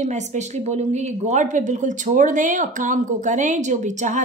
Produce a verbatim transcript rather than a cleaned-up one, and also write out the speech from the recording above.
मैं स्पेशली बोलूँगी कि गॉड पे बिल्कुल छोड़ दें और काम को करें, जो भी चाह।